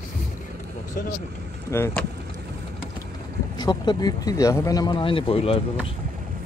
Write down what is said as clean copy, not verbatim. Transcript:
Baksana abi. Evet. Çok da büyük değil ya. Hemen hemen aynı boylardalar.